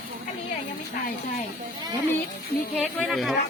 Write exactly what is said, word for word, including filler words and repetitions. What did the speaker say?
อันนี้ยังไม่ใช่ใช่เดี๋ยวมีมีเค้กด้วยนะคะ